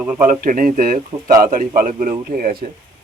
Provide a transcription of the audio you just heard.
পালক টেনে নিতে খুব তাড়াতাড়ি পালকগুলো উঠে গেছে।